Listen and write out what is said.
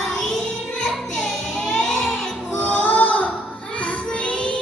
नृत्ये को।